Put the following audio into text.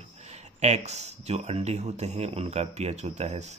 Eggs जो अंडे होते हैं उनका पीएच होता है।